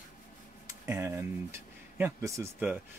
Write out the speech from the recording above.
And yeah, this is the